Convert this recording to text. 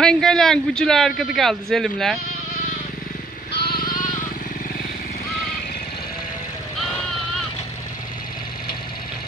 Gelen gücüler arkada kaldı Selim'le.